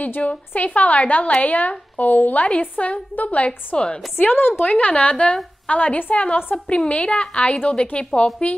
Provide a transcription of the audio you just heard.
Vídeo sem falar da Leia ou Larissa do Black Swan. Se eu não tô enganada, a Larissa é a nossa primeira idol de K-pop.